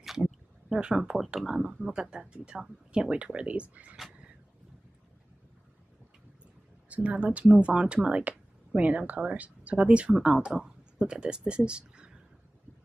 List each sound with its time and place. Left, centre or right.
0.7 s speech: centre
6.9 s speech: right
7.4 s speech: centre